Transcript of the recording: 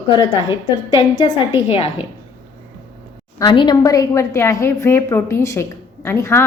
करत आहेत, तर त्यांच्यासाठी हे आहे. आणि नंबर 1वरती आहे व्हे प्रोटीन शेक आणि हा.